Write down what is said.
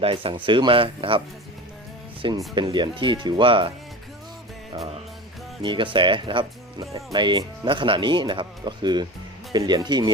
ได้สั่งซื้อมานะครับ ซึ่งเป็นเหรียญที่ถือว่า มีกระแสนะครับ ในณขณะนี้นะครับ ก็คือเป็นเหรียญที่มี